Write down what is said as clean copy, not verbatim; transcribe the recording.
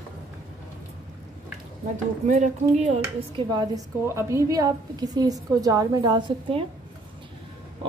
मैं धूप में रखूँगी और उसके बाद इसको अभी भी आप किसी इसको जार में डाल सकते हैं।